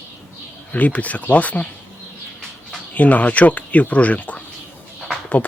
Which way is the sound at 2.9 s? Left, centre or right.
Left.